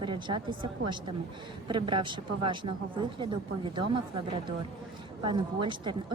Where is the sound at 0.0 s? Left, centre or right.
Centre.